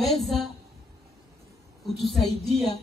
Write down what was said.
Weza kutusaidia.